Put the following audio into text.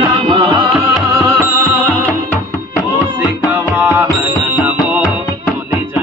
నమః. మూషికవాహన నమో. ముని.